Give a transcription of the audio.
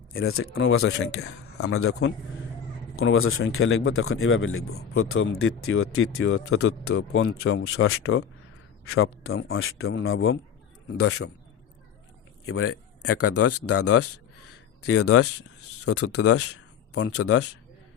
এটা হচ্ছে ক্রমবাচক সংখ্যা। আমরা যখন ক্রমবাচক সংখ্যা লিখব তখন এভাবে লিখব: প্রথম, দ্বিতীয়, তৃতীয়, চতুর্থ, পঞ্চম, ষষ্ঠ, সপ্তম, অষ্টম, নবম, দশম। এবারে একাদশ, দ্বাদশ, ত্রয়োদশ, চতুর্দশ, পঞ্চদশ।